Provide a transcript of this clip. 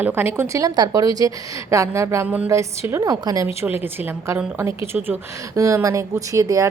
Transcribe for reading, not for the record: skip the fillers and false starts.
খানিকক্ষণ ছিলাম, তারপরে ওই যে রান্নার ব্রাহ্মণরা এসেছিলো না, ওখানে আমি চলে গেছিলাম, কারণ অনেক কিছু মানে গুছিয়ে দেওয়ার।